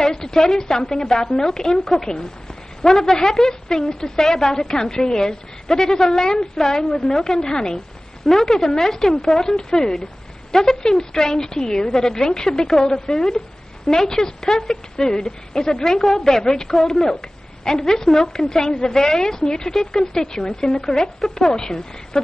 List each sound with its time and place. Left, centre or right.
0.0 s a woman's voice: centre
3.1 s a woman's voice: centre
7.2 s a woman's voice: centre
8.3 s a woman's voice: centre